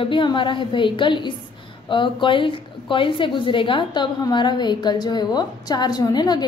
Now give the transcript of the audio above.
भी हमारा व्हीकल इस कॉइल से गुजरेगा तब हमारा व्हीकल जो है वो चार्ज होने लगेगा।